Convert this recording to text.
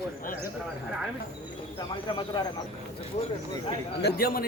ఉద్యమ.